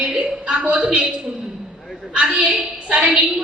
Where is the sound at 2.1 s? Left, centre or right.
Right.